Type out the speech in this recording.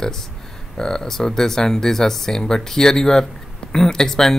this. So this and this are same, but here you are expanding.